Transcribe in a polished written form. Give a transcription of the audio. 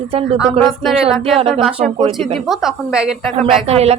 আমরা আপনার এলাকায় আপনার বাসায় পৌঁছে দিব, তখন ব্যাগের টাকা ব্যাগ হাতে।